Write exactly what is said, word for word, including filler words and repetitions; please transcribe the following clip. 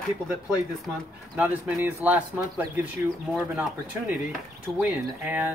People that played this month, not as many as last month, but gives you more of an opportunity to win. And